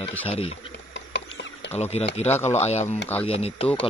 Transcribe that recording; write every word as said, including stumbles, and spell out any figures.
Hari. Kalau kira-kira kalau ayam kalian itu kalau